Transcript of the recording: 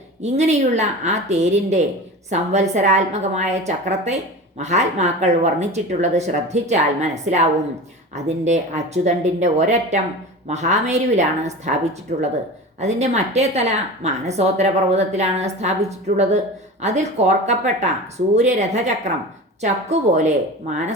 ഇങ്ങനെയുള്ള ആ തേരിന്റെ സംവത്സരാത്മകമായ ചക്രത്തെ മഹാത്മാക്കൾ വർണ്ണിച്ചിട്ടുള്ളത് ശ്രദ്ധിച്ചാൽ മനസ്സിലാവും. അതിന്റെ അച്ചുതണ്ടിന്റെ ഒരറ്റം മഹാമേരുവിലാണ് സ്ഥാപിച്ചിട്ടുള്ളത്. അതിന്റെ മറ്റേ തല മാനസോത്തര പർവ്വതത്തിലാണ് സ്ഥാപിച്ചിട്ടുള്ളത്. അതിൽ കോർക്കപ്പെട്ട സൂര്യരഥചക്രം ചക്കുപോലെ.